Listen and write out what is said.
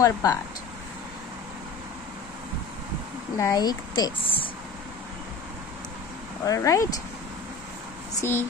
Part like this. Alright, see.